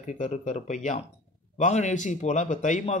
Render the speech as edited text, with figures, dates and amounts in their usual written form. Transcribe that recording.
கருப்பையா. வாங்க நிகழ்ச்சிக்கு போகலாம். இப்போ தை மாதம்.